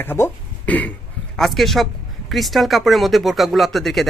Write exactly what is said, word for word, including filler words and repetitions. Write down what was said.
দেখাবো। আজকে সব ক্রিস্টাল কাপড়ের মধ্যে বোরকাগুলো আপনাদেরকে।